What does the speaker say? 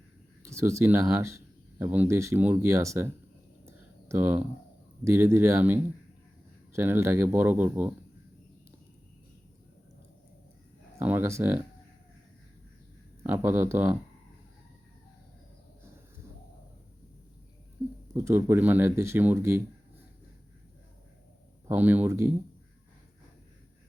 কিছু চীনা হাঁস এবং দেশি মুরগি আছে। তো ধীরে ধীরে আমি চ্যানেলটাকে বড় করব। আমার কাছে আপাতত প্রচুর পরিমাণে দেশি মুরগি, ফার্মি মুরগি।